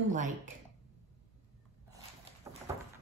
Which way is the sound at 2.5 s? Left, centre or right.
Centre.